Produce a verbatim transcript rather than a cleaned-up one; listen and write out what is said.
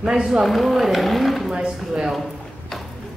Mas o amor é muito mais cruel.